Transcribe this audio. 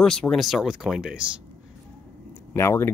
First, we're going to start with Coinbase. Now we're going to